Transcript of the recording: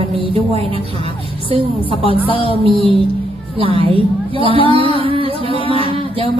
วันนี้ด้วยนะคะ ซึ่งสปอนเซอร์มีหลาย เยอะมาก เยอะมากเยอะ